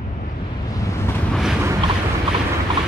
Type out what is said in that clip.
(no speech)